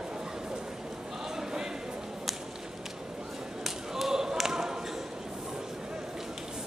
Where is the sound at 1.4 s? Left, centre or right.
Centre.